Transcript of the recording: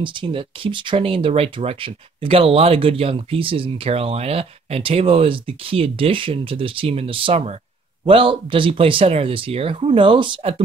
Team that keeps trending in the right direction. They've got a lot of good young pieces in Carolina, and Teuvo is the key addition to this team in the summer. Well, does he play center this year? Who knows? At the